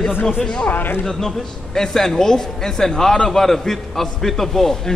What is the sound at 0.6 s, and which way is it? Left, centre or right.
Speech, left.